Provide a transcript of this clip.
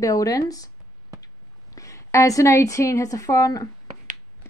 Buildings. And it's an 18 here's the front.